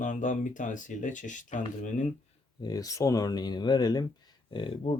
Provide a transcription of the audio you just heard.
Bunlardan bir tanesiyle çeşitlendirmenin son örneğini verelim. Burada